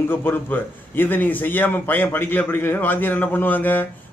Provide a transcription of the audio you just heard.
உங்கள் பொறுப்பு. இதை நீங்கள் செய்யாமல் பையன் படிக்கல படிக்கல வாத்தியார் என்ன பண்ணுவாங்க?